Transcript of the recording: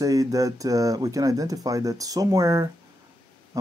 Say that we can identify that somewhere.